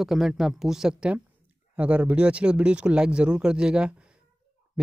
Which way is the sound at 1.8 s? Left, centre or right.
Right.